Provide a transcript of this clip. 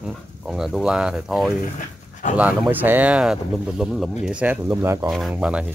Còn đô la thì thôi, đô la nó mới xé tùm lum tùm lum lụm gì xé tùm lum lại, còn bà này thì.